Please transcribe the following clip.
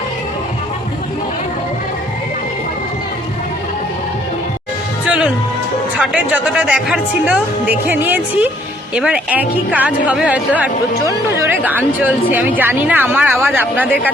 চলুন, ছটের যতটা দেখার ছিল দেখে নিয়েছি। এবার একই কাজ হবে হয়তো। আর প্রচন্ড জোরে গান চলছে, আমি জানি না আমার আওয়াজ আপনাদের কাছে।